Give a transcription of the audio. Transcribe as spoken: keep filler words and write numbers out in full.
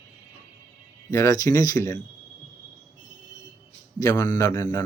যারা চিনেছিলেন, যেমন নরেন্দ্র।